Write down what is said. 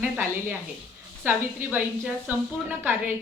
आलेले आहे. सावित्रीबाईंच्या संपूर्ण कार्य.